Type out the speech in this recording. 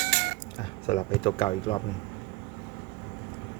อ่ะสลับไปตัวเก่าอีกรอบหนึ่ง